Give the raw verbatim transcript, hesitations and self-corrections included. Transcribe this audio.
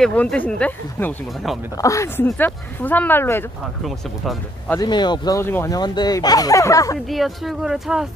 이게 뭔 뜻인데? 부산에 오신 걸 환영합니다. 아, 진짜? 부산말로 해줘. 아, 그런 거 진짜 못하는데. 아짐이에요. 부산 오신 거 환영한대. 막 이런 거 있잖아. 드디어 출구를 찾았어.